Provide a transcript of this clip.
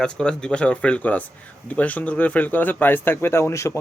কাজ করা আছে, দুই পাশে আবার ফ্রেল করা আছে, দুই পাশে সুন্দর করে ফ্রেল করা আছে। প্রাইস থাকবে এটা 1950।